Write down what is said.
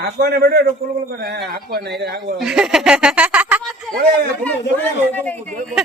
হাঁকুয়া না বেটা, একটু কুলকুল করে, হ্যাঁ, হাঁকুয়া না, এটা হাঁকুয়া।